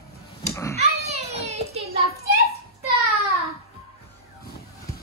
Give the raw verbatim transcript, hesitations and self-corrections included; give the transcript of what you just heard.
Allez, c'est la fiesta!